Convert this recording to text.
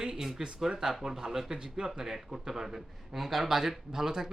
Increase করে তারপর ভালো একটা জিপিইউ আপনারা অ্যাড করতে পারবেন এবং কারো বাজেট ভালো থাকলে।